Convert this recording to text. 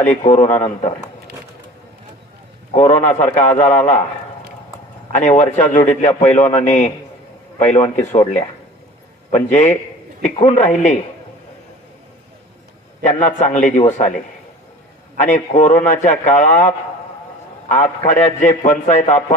आली कोरोनानंतर. कोरोनासारखा आजार आला आणि वरच्या जोडीतल्या पैलवानांनी पैलवानकी सोडल्या, पण जे टिकून राहिले त्यांना चांगले दिवस आले. आणि कोरोनाच्या काळात आखाड्यात जे पंचायत आप्पा.